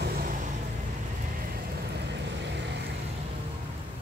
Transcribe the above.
(no speech)